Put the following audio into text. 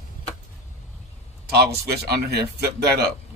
Toggle switch under here, flip that up.